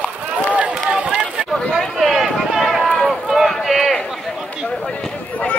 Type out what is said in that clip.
Spokojnie!